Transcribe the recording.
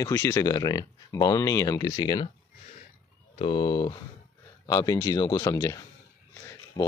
खुशी से कर रहे हैं, बाउंड नहीं है हम किसी के ना। तो आप इन चीज़ों को समझें।